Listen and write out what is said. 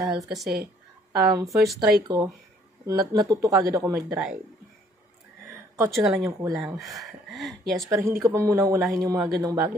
Kasi first try ko, natuto kagad ako mag-drive. Kotse na lang yung kulang. Yes, pero hindi ko pa muna unahin yung mga ganong bagay.